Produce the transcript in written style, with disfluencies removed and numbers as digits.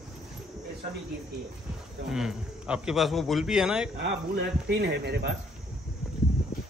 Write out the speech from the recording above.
ये सभी गिर की है। आपके पास वो बुल भी है ना एक? हाँ, बुल है, तीन है मेरे पास।